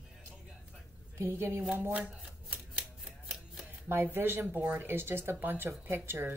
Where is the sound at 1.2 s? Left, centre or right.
Right.